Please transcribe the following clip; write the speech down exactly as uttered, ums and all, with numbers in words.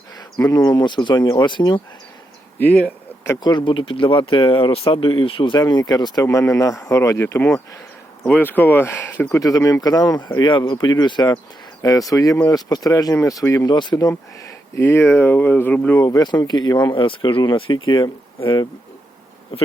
в минулому сезоні осінню. І також буду підливати розсаду і всю зелень, яка росте в мене на городі. Тому обов'язково слідкуйте за моїм каналом. Я поділюся своїми спостереженнями, своїм досвідом і зроблю висновки і вам скажу, наскільки.